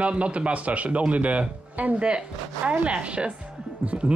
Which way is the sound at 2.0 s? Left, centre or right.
Right.